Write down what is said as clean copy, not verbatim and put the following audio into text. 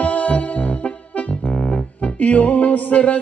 Yo sé.